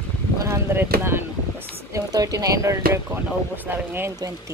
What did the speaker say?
100 na ano. Tapos yung 30 na in-order ko, naubos na rin ngayon, 20.